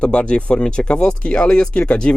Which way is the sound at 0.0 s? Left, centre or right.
Left.